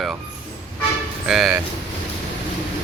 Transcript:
예.